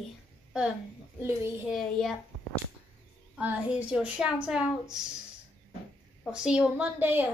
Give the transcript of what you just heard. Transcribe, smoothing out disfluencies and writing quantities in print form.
Louis here, yeah. Here's your shout outs. I'll see you on Monday. I